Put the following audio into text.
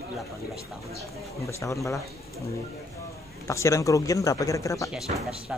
18 tahun. 18 tahun, Pak lah. Iya. Taksiran kerugian berapa kira-kira, Pak? Ya, sekitar.